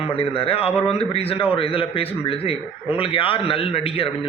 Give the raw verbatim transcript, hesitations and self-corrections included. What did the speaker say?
பண்ணியிருந்தார். அவர் வந்து இப்போ ரீசெண்டாக ஒரு இதில் பேசும் பொழுது, உங்களுக்கு யார் நல்ல நடிகர் அப்படின்னு.